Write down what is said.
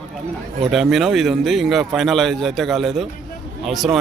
ఒకటి అమ్మినావు, ఇది ఉంది, ఇంకా ఫైనలైజ్ అయితే కాలేదు. అవసరం.